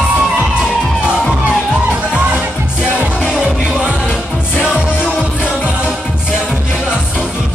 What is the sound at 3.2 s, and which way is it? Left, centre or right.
Music, centre.